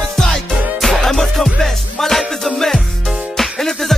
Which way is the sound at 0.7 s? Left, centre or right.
Centre.